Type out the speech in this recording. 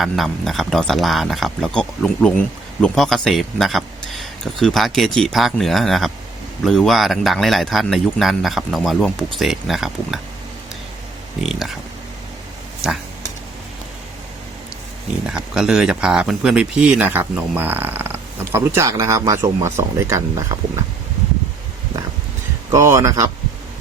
นำนะครับ ดอนศาลานะครับ แล้วก็หลวงพ่อเกษมนะครับ ก็คือพระเกจิภาคเหนือนะครับ หรือว่าดังๆหลายๆท่านในยุคนั้นนะครับเรามาร่วมปลุกเสกนะครับผมนะ นี่นะครับ นะ นี่นะครับ ก็เลยจะพาเพื่อนๆพี่ๆนะครับเรามาทำความรู้จักนะครับ มาชมมาส่องด้วยกันนะครับ ผมนะ นะครับ ก็นะครับ